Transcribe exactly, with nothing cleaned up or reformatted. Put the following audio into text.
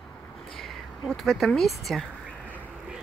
Вот в этом месте.